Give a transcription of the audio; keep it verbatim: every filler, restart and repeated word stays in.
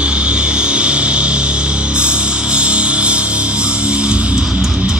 (no speech)